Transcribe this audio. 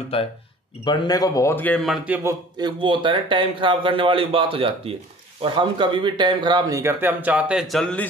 है, बनने को बहुत गेम बनती है, वो एक वो होता है ना टाइम खराब करने वाली बात हो जाती है। और हम कभी भी टाइम खराब नहीं करते, हम चाहते हैं जल्दी।